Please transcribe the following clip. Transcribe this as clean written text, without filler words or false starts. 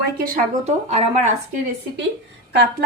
সবাইকে স্বাগত। আর আমার আজকের রেসিপি কাতলা।